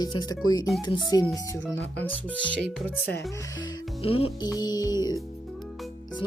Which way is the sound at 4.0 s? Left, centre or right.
Left.